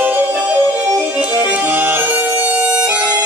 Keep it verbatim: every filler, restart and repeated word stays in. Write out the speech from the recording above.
(no speech)